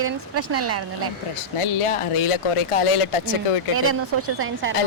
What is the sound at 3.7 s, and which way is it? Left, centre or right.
Speech, right.